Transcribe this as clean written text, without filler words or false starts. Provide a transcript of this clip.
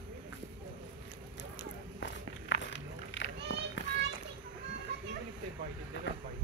Even if they bite it, they don't bite.